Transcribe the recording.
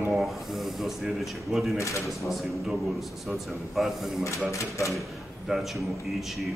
Do sljedeće godine, kada smo si u dogovoru sa socijalnim partnerima zacrtali da ćemo ići.